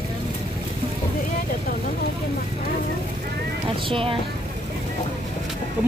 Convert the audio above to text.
À chị.